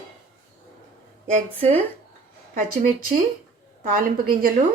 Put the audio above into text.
Eggs, పచ్చిమిర్చి, తాలింపు గింజలు.